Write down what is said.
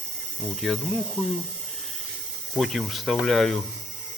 От я дмухую, потім вставляю.